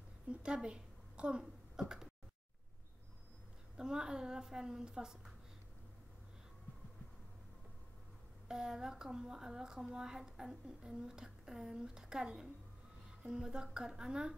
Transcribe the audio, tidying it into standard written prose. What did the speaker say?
انتبه، قم، اكتب. ضمائر الرفع المنفصل. رقم 1 المتكلم المذكر أنا.